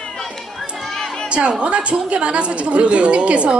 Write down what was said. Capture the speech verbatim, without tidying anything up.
자, 워낙 좋은 게 많아서 지금 우리 그러네요. 부모님께서.